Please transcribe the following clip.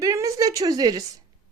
Birbirimizle çözeriz.